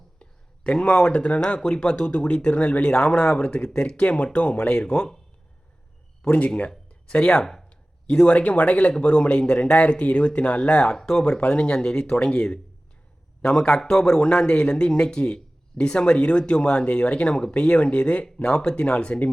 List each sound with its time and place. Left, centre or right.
0.2 s a sound: left
0.9 s speech: left
3.0 s speech: centre
6.8 s a sound: left
8.1 s speech: left
10.9 s speech: centre; by 18.3 s left
18.5 s speech: centre